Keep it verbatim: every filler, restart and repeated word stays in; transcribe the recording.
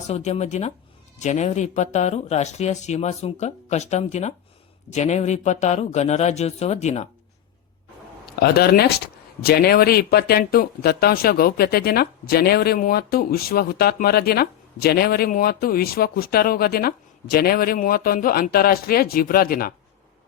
ಪ್ರವಾಸೋದ್ಯಮ ದಿನ. ಜನವರಿ ಇಪ್ಪತ್ತಾರು ರಾಷ್ಟ್ರೀಯ ಸೀಮಾ ಸುಂಕ ಕಸ್ಟಮ್ ದಿನ. ಜನವರಿ ಇಪ್ಪತ್ತಾರು ಗಣರಾಜ್ಯೋತ್ಸವ ದಿನ. ಅದರ್ ನೆಕ್ಸ್ಟ್, ಜನವರಿ ಇಪ್ಪತ್ತೆಂಟು ದತ್ತಾಂಶ ಗೌಪ್ಯತೆ ದಿನ. ಜನವರಿ ಮೂವತ್ತು ವಿಶ್ವ ಹುತಾತ್ಮರ ದಿನ. ಜನವರಿ ಮೂವತ್ತು ವಿಶ್ವ ಕುಷ್ಠರೋಗ ದಿನ. ಜನವರಿ ಮೂವತ್ತೊಂದು ಅಂತಾರಾಷ್ಟ್ರೀಯ ಜೀಬ್ರಾ ದಿನ.